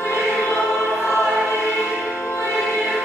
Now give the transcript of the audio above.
We glorify thee, we give